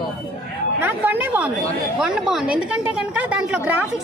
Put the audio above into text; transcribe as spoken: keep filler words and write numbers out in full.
నాకు వన్నే బాగుంది, వన్ బాగుంది. ఎందుకంటే కనుక దాంట్లో గ్రాఫిక్స్.